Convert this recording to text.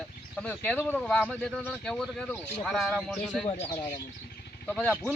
તમે કહેતો તો વાહમાં બે ત્રણ જણા કહેવું હોય તો કહેતો, હારા હારા માણસો લઈને. હારા હારા માણસો. તો પછી આ ભૂલ.